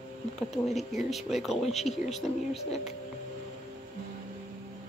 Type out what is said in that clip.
Look at the way the ears wiggle when she hears the music.